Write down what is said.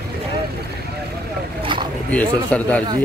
BSF Sardar ji.